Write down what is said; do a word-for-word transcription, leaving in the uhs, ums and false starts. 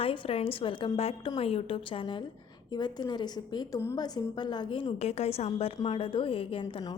Hi friends, welcome back to my YouTube channel. ಇವತ್ತಿನ recipe ತುಂಬ ಸಿಂಪಲ್ಲಾಗಿ ನುಗ್ಗೆಕಾಯಿ ಸಾಂಬಾರು ಮಾಡೋದು ಹೇಗೆ ಅಂತ ನೋಡಿ.